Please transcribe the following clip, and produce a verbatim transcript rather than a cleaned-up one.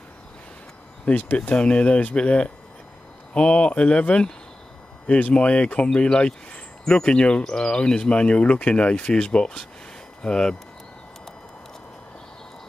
These bit down there, those bit there. R eleven is my aircon relay. Look in your uh, owner's manual, look in a fuse box. Uh,